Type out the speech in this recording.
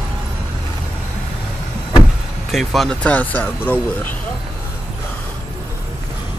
Can't find the tire size, but oh well.